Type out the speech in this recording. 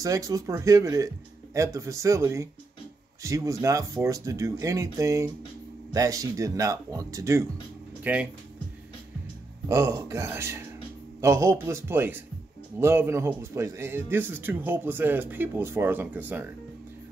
Sex was prohibited at the facility. She was not forced to do anything that she did not want to do. Okay? Oh, gosh. A hopeless place. Love in a hopeless place. This is two hopeless ass people as far as I'm concerned.